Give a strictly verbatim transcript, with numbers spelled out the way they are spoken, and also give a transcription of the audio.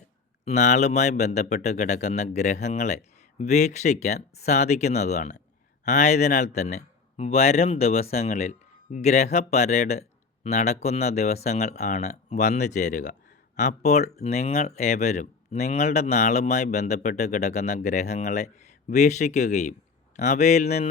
നാളുമായി ബന്ധപ്പെട്ട് കിടക്കുന്ന ഗ്രഹങ്ങളെ വീക്ഷിക്കാൻ സാധിക്കുന്നതുമാണ്. ആയതിനാൽ തന്നെ വരും ദിവസങ്ങളിൽ ഗ്രഹ പരേഡ് നടക്കുന്ന ദിവസങ്ങൾ ആണ് വന്നു ചേരുക. അപ്പോൾ നിങ്ങൾ ഏവരും നിങ്ങളുടെ നാളുമായി ബന്ധപ്പെട്ട് കിടക്കുന്ന ഗ്രഹങ്ങളെ വീക്ഷിക്കുകയും അവയിൽ നിന്ന്.